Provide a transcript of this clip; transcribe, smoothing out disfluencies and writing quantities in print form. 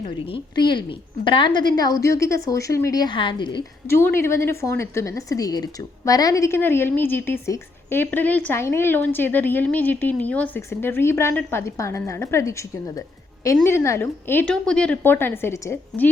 ഒരുങ്ങി Realme. Brand അതിന്റെ ഔദ്യോഗിക സോഷ്യൽ മീഡിയ ഹാൻഡിലിൽ ജൂൺ 20-ന് ഫോൺ എത്തുമെന്ന് സ്ഥിരീകരിച്ചു. വരാനിരിക്കുന്ന റിയൽമി GT 6 ഏപ്രിലിൽ ചൈനയിൽ ലോഞ്ച് ചെയ്ത റിയൽമി GT നിയോ 6-ന്റെ റീബ്രാൻഡഡ് പതിപ്പാണെന്നാണ് പ്രതീക്ഷിക്കുന്നത്. എന്നിരുന്നാലും ഏറ്റവും പുതിയ റിപ്പോർട്ട് അനുസരിച്ച്